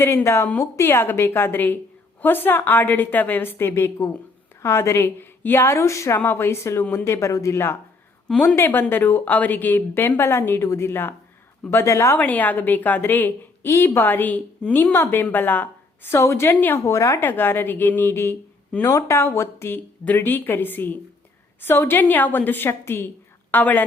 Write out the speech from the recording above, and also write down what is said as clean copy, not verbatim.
ಇದರಿಂದ ಮುಕ್ತಿಯಾಗಬೇಕಾದರೆ ಹೊಸ ಆಡಳಿತ ವ್ಯವಸ್ಥೆ ಬೇಕು. ಆದರೆ ಯಾರೂ ಶ್ರಮ ವಹಿಸಲು ಮುಂದೆ ಬರುವುದಿಲ್ಲ. ಮುಂದೆ ಬಂದರೂ ಅವರಿಗೆ ಬೆಂಬಲ ನೀಡುವುದಿಲ್ಲ. ಬದಲಾವಣೆಯಾಗಬೇಕಾದರೆ ಈ ಬಾರಿ ನಿಮ್ಮ ಬೆಂಬಲ ಸೌಜನ್ಯ ಹೋರಾಟಗಾರರಿಗೆ ನೀಡಿ, ನೋಟಾ ಒತ್ತಿ ದೃಢೀಕರಿಸಿ. ಸೌಜನ್ಯ ಒಂದು ಶಕ್ತಿ. ಅವಳ.